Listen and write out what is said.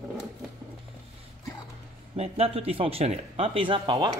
Maintenant, tout est fonctionnel. En pesant Power,